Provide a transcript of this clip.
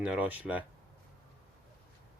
Winorośle.